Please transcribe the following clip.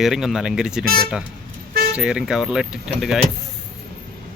Steering ഒന്ന് അലങ്കരിച്ചിട്ടുണ്ട് കേട്ടോ. Steering കവറിലിട്ടിട്ടുണ്ട് guys.